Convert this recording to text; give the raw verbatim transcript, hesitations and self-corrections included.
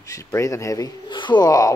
She's breathing heavy. Oh,